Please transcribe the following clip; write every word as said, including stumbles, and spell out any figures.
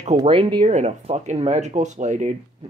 Reindeer and a fucking magical sleigh, dude.